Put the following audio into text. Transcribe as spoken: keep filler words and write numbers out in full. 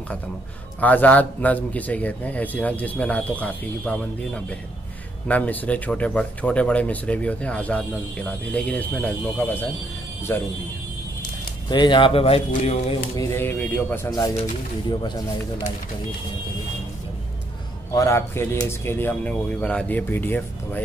ख़त्म हो। आज़ाद नज़्म किसे कहते हैं? ऐसी नज़्म जिसमें ना तो काफ़िये की पाबंदी ना बहर, ना मिसरे, छोटे बड़े छोटे बड़े मिसरे भी होते हैं, आज़ाद नज़्म कहलाती है, लेकिन इसमें नज़्मों का वज़न ज़रूरी है। तो ये यहाँ पे भाई पूरी हो गई। उम्मीद है ये वीडियो पसंद आई होगी। वीडियो पसंद आई तो लाइक करिए, शेयर करिए, कमेंट करिए। और आपके लिए इसके लिए हमने वो भी बना दिए P D F, तो भाई।